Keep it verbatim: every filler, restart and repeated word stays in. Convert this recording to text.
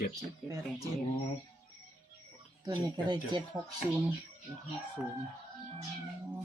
เจ็ดแปดเจ็ด ตัวนี้ก็ได้เจ็ดหกศูนย์ เจ็ดหกศูนย์ อ๋อ